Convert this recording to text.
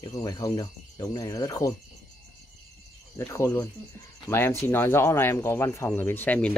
Chứ không phải không đâu. Giống này nó rất khôn. Rất khôn luôn. Mà em xin nói rõ là em có văn phòng ở bến xe miền.